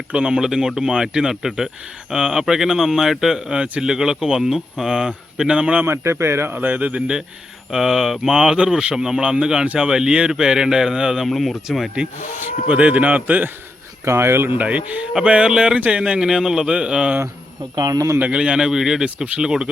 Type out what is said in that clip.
നമ്മളിതിങ്ങോട്ട് മാറ്റി നട്ടിട്ട് അപ്പോഴേക്കന്നെ നന്നായിട്ട് ചില്ലുകളൊക്കെ വന്നു. പിന്നെ നമ്മുടെ മറ്റേ പേര, അതായത് ഇതിന്റെ മാതൃവൃക്ഷം, നമ്മൾ അന്ന് കാണിച്ച ആ വലിയൊരു പേര ഉണ്ടായിരുന്നത്, അത് നമ്മൾ മുറിച്ച് മാറ്റി. ഇപ്പോൾ അതേ ഇതിനകത്ത് കായകളുണ്ടായി. അപ്പോൾ എയർ ലെയറിങ് ചെയ്യുന്നത് എങ്ങനെയാണെന്നുള്ളത് കാണണമെന്നുണ്ടെങ്കിൽ ഞാൻ ആ വീഡിയോ ഡിസ്ക്രിപ്ഷനിൽ കൊടുക്കുന്നുണ്ട്.